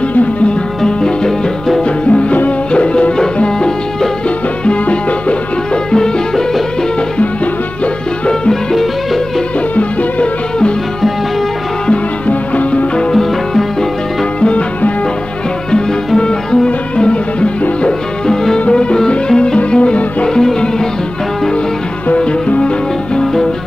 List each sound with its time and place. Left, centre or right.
0.8 s music: left
2.0 s music: left
5.9 s music: left
12.3 s music: left
13.1 s music: centre
16.2 s music: left
18.3 s music: left
18.7 s music: left